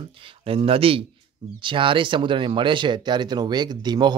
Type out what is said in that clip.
અને નદી જ્યારે સમુદ્રને મળે છે ત્યારે તેનો વેગ ધીમો.